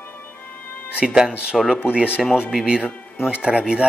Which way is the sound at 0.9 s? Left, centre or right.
Centre.